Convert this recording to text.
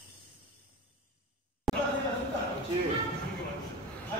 그렇지.